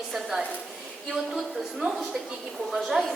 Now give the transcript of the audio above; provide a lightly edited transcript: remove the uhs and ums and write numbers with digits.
Далі. І отут знову ж таки і побажаю.